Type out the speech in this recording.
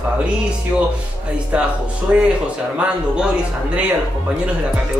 Fabricio, ahí está Josué, José Armando, Boris, Andrea, los compañeros de la categoría.